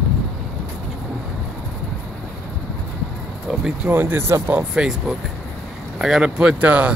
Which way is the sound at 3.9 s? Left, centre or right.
Right.